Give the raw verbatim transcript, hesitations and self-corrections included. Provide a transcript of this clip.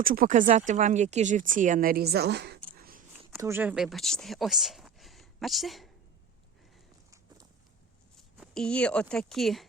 Хочу показати вам, які живці я нарізала. То вже, вибачте, ось. Бачите? І є отакі.